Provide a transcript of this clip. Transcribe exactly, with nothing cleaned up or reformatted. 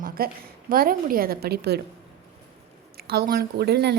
வர முடியாதபடி போயிடும். அவங்களுக்கு உடல்நல.